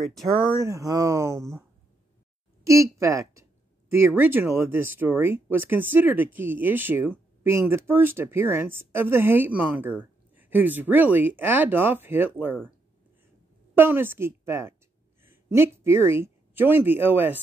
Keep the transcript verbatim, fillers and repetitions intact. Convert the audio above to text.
Return home. Geek fact. The original of this story was considered a key issue, being the first appearance of the Hatemonger, who's really Adolf Hitler. Bonus geek fact. Nick Fury joined the O S.